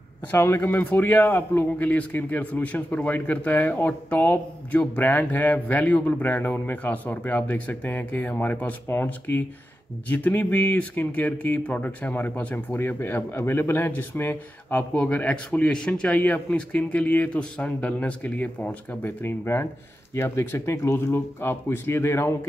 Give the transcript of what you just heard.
अस्सलाम वालेकुम। एम्फोरिया आप लोगों के लिए skin care solutions provide करता है और टॉप जो ब्रांड है, वैल्यूएबल ब्रांड है, उनमें ख़ास तौर पे आप देख सकते हैं कि हमारे पास पॉन्ड्स की जितनी भी स्किन केयर की प्रोडक्ट्स हैं हमारे पास एम्फोरिया पे अवेलेबल हैं, जिसमें आपको अगर एक्सफोलिएशन चाहिए अपनी स्किन के लिए तो सन डलनेस के लिए पॉन्ड्स का बेहतरीन ब्रांड ये आप देख सकते हैं। क्लोज लुक आपको इसलिए दे रहा हूँ।